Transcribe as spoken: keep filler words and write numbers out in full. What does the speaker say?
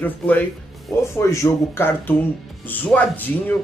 of Play ou foi jogo cartoon zoadinho.